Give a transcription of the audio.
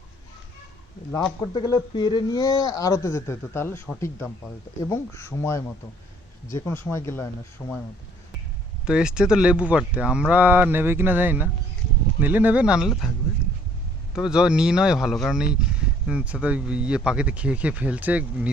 লাভ করতে গেলে পেরে নিয়ে আড়তে যেতে হতো, তাহলে সঠিক দাম পাওয়া যেত এবং সময় মতো, যে কোনো সময় গেলে হয় না, সময় মতো। তো এসছে তো লেবু পাড়তে, আমরা নেবে কিনা জানি না, নিলে নেবে, না নিলে থাকবে। তবে নিয়ে নয় ভালো, কারণ এই সেটা ইয়ে পাখিতে খেয়ে খেয়ে ফেলছে।